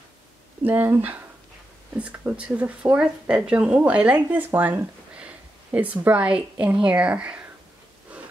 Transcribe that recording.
Then let's go to the fourth bedroom. Oh, I like this one. It's bright in here.